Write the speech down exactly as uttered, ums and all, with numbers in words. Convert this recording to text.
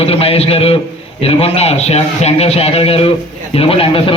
మహేష్ గారు, ఇనకొండ శంకర్ శేఖర్ గారు, ఇనకొండ వెంకటేశ్వర.